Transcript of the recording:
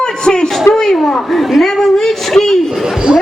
Чештуємо невеличкий.